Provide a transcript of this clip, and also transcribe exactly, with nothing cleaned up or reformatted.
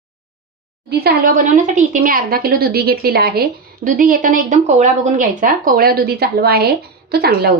दुधीचा हलवा बनवण्यासाठी इथे मी अर्धा किलो दुधी घेतलेला आहे. दुधी घेताना एकदम कोवळा बघून घ्यायचा, कोवळ्या दुधीचा हलवा आहे तो चांगला होतो.